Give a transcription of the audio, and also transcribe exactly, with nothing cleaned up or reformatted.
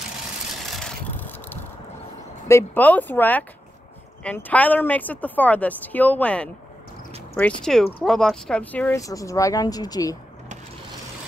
They both wreck, and Tyler makes it the farthest. He'll win. Race two, Roblox Cub Series versus Rygon G G.